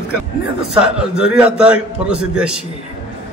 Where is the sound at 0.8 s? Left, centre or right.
Centre.